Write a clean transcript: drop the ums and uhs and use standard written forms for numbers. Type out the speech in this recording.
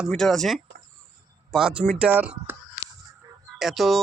Metre আছে, 5 metre এত।